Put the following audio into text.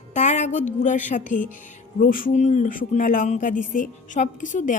তার আগত গুঁড়ার সাথে রসুন, শুকনা লঙ্কা দিছে, সব কিছু।